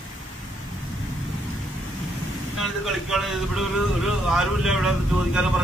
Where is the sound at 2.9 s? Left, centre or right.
Centre.